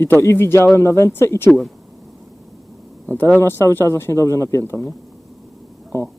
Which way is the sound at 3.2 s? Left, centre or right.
Left.